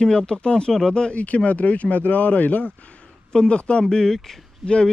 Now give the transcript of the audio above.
Yaptıktan sonra da 2 metre 3 metre arayla fındıktan büyük ceviz.